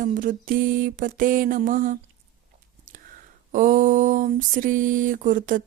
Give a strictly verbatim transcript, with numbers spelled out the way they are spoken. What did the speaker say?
समृद्धिपते नमः. ओम श्री गुरुदत्त.